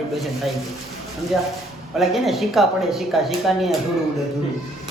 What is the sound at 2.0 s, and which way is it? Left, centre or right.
A man's voice, centre.